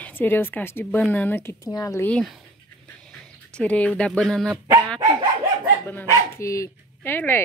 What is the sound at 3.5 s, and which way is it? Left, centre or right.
Speech, centre.